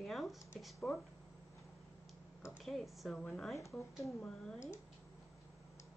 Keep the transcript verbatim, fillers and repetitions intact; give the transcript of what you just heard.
Else, export. Okay, so when I open my